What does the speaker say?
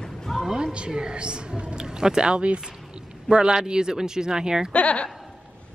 Lawn chairs. What's Alvy's? We're allowed to use it when she's not here.